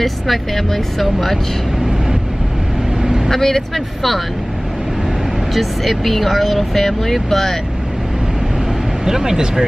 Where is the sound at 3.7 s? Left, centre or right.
Centre.